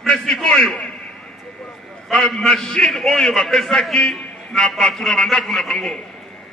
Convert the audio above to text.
Mais sikoyo bamachine oyo bapesaki na bato na bandako na bango.